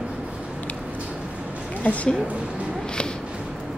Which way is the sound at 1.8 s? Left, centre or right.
Left.